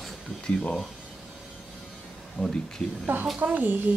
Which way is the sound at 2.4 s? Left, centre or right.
Left.